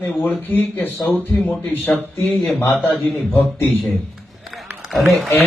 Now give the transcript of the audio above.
ઓળખી કે સૌથી મોટી શક્તિ એ માતાજીની ભક્તિ છે અને.